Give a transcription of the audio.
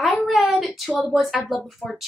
I read To All the Boys I've Loved Before.